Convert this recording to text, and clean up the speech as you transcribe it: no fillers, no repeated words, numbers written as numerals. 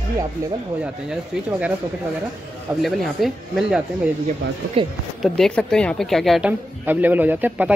भी अवेलेबल हो जाते हैं, जैसे स्विच वगैरह सॉकेट वगैरह अवेलेबल यहाँ पे मिल जाते हैं भैया जी के पास। ओके, तो देख सकते हो यहाँ पे क्या क्या आइटम अवेलेबल हो जाते हैं। पता।